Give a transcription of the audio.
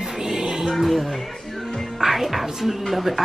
I absolutely love it.